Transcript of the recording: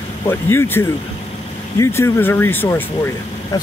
But YouTube is a resource for you.